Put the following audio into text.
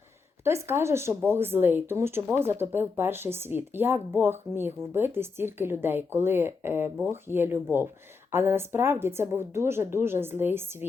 Хтось каже, що Бог злий, тому що Бог затопив перший світ. Як Бог міг вбити стільки людей, коли Бог є любов? Але насправді це був дуже-дуже злий світ.